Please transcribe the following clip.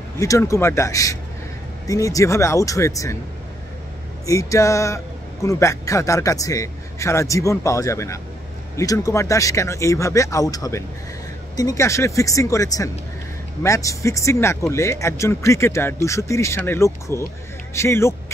লিটন কুমার দাস তিনি যেভাবে আউট হয়েছেন, এইটা কোনো ব্যাখ্যা তার কাছে সারা জীবন পাওয়া যাবে না। লিটন কুমার দাস কেন এইভাবে আউট হবেন? তিনি কি আসলে ফিক্সিং করেছেন? ম্যাচ ফিক্সিং না করলে একজন ক্রিকেটার 230 রানের লক্ষ্য, সেই লক্ষ্যে।